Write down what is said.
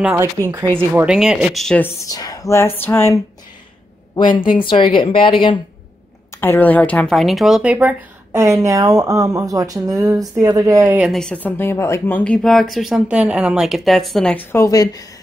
Not like being crazy hoarding it. It's just last time when things started getting bad again, I had a really hard time finding toilet paper. And now I was watching the news the other day and they said something about like monkeypox or something. And I'm like, if that's the next COVID,